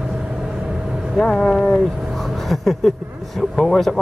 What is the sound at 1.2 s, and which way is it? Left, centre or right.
Speech, centre.